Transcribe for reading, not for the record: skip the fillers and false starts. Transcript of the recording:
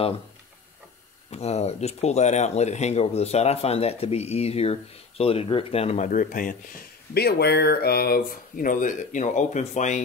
Just pull that out and let it hang over the side. I find that to be easier so that it drips down to my drip pan. Be aware of, you know, open flame.